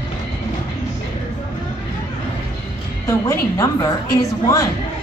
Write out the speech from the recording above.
The winning number is 1.